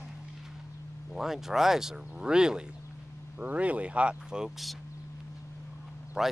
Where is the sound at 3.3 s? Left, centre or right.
Right; by 4.7 s centre.